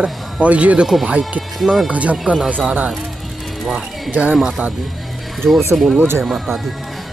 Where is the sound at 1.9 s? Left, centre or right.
Right.